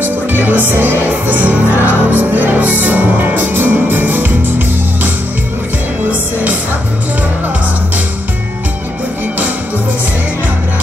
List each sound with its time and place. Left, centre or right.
0.0 s music: right